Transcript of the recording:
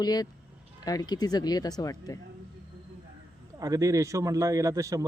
आहेत आणि किती जगली आहेत असं वाटतंय? अगदी रेशो म्हटला गेला तर 100.